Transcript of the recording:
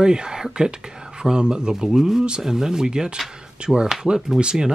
Hrkac from the Blues, and then we get to our flip, and we see an